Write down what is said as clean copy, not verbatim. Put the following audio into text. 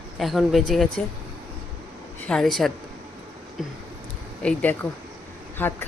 এখন বেজে গেছে 7:30। এই দেখো হাত।